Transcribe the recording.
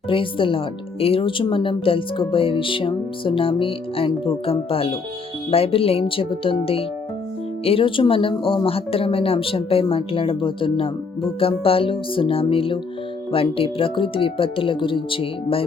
Praise the Lord. ఈరోజు మనం తెలుసుకోబోయే విషయం సునామీ అండ్ భూకంపాలు. బైబిల్ ఏం చెబుతుంది? ఈరోజు మనం ఓ మహత్తరమైన అంశంపై మాట్లాడబోతున్నాం. భూకంపాలు, సునామీలు వంటి ప్రకృతి విపత్తుల గురించి.